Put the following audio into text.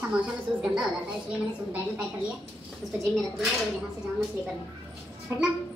मौसम में शूज़ गंदा हो जाता है, इसलिए मैंने शूज़ बैग में पैक कर लिया, उसको जेब में रख दूंगा और यहाँ से जाऊँगा स्लीपर में। हटना।